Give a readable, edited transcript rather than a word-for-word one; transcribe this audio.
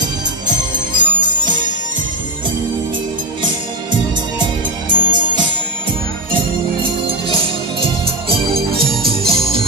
(no speech)